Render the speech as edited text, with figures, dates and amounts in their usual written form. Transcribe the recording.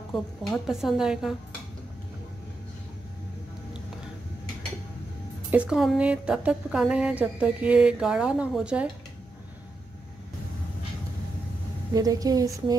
आपको बहुत पसंद आएगा। इसको हमने तब तक पकाना है जब तक ये गाढ़ा ना हो जाए। ये देखिए, इसमें।